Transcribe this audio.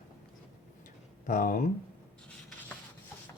다음.